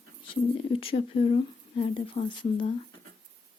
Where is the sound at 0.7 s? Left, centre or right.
Centre.